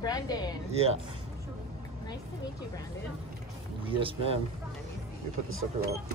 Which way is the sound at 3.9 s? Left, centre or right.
Centre.